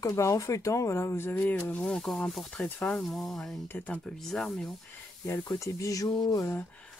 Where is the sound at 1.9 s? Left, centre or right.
Centre.